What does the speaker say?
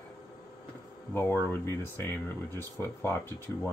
Lower would be the same. It would just flip-flop to 2, 1,